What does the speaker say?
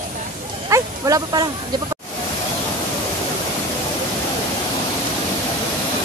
Ay, wala pa pala. Di pa.